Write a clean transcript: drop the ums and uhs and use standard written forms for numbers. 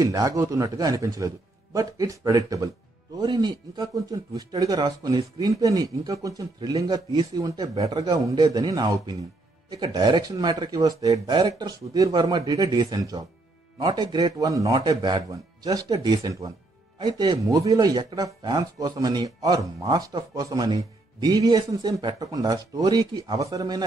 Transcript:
Lag అవుతున్నట్టుగా అనిపించలేదు. But it's predictable. స్టోరీని ఇంకా కొంచెం ట్విస్టెడ్గా రాసుకుని స్క్రీన్ ప్లేని ఇంకా కొంచెం థ్రిల్లింగ్గా తీసి ఉంటే బెటర్గా ఉండేదని నా ఒపీనియన్. ఇక డైరెక్షన్ మ్యాటర్కి వస్తే director Sudheer Varma did a decent job. Not a great one, not a bad one, just a decent one. అయితే మూవీలో ఎక్కడ ఫ్యాన్స్ కోసమని are mass stuff కోసమని డీవియేషన్స్ ఏం పెట్టకుండా స్టోరీకి అవసరమైన